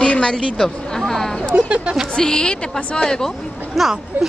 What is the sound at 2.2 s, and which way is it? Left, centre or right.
A woman's voice, centre.